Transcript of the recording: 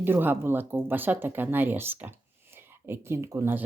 Друга була ковбаса, така нарізка. Кінку називають.